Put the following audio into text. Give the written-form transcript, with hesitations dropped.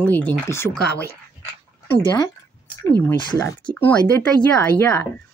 Лыдень писюкавый. Да? Не мой сладкий. Ой, да это я.